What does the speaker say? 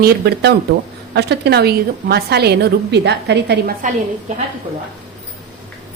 ನೀರು ಬಿಡ್ತಾ ಉಂಟು. ಅಷ್ಟೊತ್ತಿಗೆ ನಾವು ಈಗ ಮಸಾಲೆಯನ್ನು ರುಬ್ಬಿದ ತರಿ ತರಿ ಮಸಾಲೆಯನ್ನು ಇದಕ್ಕೆ ಹಾಕಿಕೊಳ್ಳುವ.